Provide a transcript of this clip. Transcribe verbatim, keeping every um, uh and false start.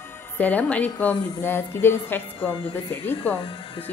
السلام عليكم البنات، كي دايرين صحتكم؟ لاباس عليكم؟ كلشي.